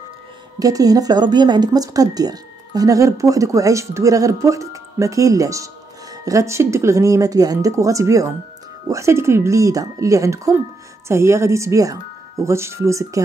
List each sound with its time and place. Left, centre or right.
0.6 s a woman's voice: centre